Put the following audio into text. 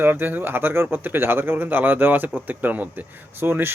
হাতার কাপড় প্রত্যেকটা হাতার কাপড় কিন্তু আলাদা দেওয়া আছে প্রত্যেকটার মধ্যে। সো।